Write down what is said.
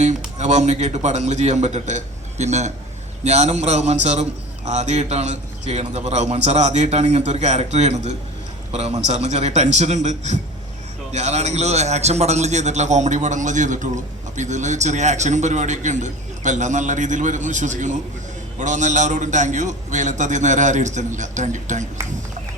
അബാമിനൊക്കെ ആയിട്ട് പടങ്ങൾ ചെയ്യാൻ പറ്റട്ടെ. പിന്നെ ഞാനും റഹ്മാൻ സാറും ആദ്യമായിട്ടാണ് ചെയ്യണത്. അപ്പോൾ റഹ്മാൻ സാർ ആദ്യമായിട്ടാണ് ഇങ്ങനത്തെ ഒരു ക്യാരക്ടർ ചെയ്യണത്. അപ്പോൾ റഹ്മാൻ സാറിന് ചെറിയ ടെൻഷനുണ്ട്. ഞാനാണെങ്കിൽ ആക്ഷൻ പടങ്ങൾ ചെയ്തിട്ടില്ല, കോമഡി പടങ്ങൾ ചെയ്തിട്ടുള്ളൂ. അപ്പോൾ ഇതിൽ ചെറിയ ആക്ഷനും പരിപാടിയൊക്കെ ഉണ്ട്. അപ്പോൾ എല്ലാം നല്ല രീതിയിൽ വരുന്നു വിശ്വസിക്കുന്നു. ഇവിടെ വന്ന എല്ലാവരോടും thank you. വെയിലത്ത് അധികം നേരം ആരും ഇരുത്തണില്ല. Thank you, thank you.